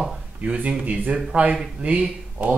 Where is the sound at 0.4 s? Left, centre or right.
Centre.